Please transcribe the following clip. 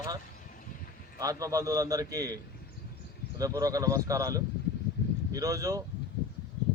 ఆత్మ బంధువులందరికీ హృదయపూర్వక నమస్కారాలు. ఈరోజు